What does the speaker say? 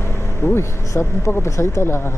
Uy, está un poco pesadita la